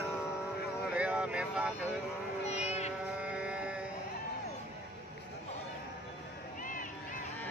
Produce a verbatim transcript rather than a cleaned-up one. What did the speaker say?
Lấy mẹ pha thơ.